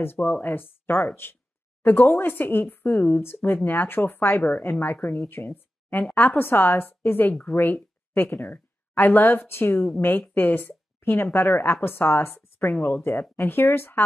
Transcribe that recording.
As well as starch. The goal is to eat foods with natural fiber and micronutrients, and applesauce is a great thickener. I love to make this peanut butter applesauce spring roll dip, and here's how.